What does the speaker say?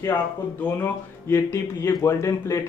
आपको दोनों ये टिप, ये गोल्डन प्लेट।